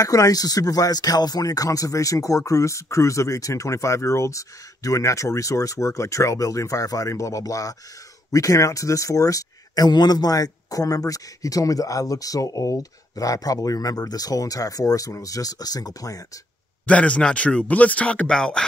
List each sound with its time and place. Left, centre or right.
0.0 s speech: left
16.8 s speech: left